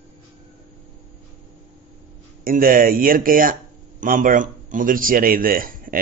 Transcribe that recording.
இந்த இயற்கையாக மாம்பழம் முதிர்ச்சி அடையுது.